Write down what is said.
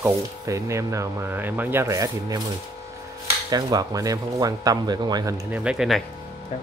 Cụ thì anh em nào mà em bán giá rẻ thì anh em cán vợt mà anh em không có quan tâm về cái ngoại hình thì anh em lấy cây này.